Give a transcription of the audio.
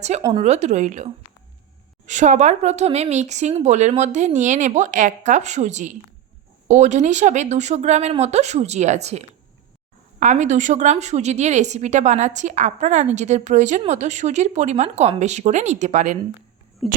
অনুরোধ রইল। সবার প্রথমে মিক্সিং বোলের মধ্যে নিয়ে নেব 1 কাপ সুজি। ওজন হিসাবে 200 গ্রামের মতো সুজি আছে। আমি 200 গ্রাম সুজি দিয়ে রেসিপিটা বানাচ্ছি। আপনারা নিজেদের প্রয়োজন মতো সুজির পরিমাণ কম বেশি করে নিতে পারেন।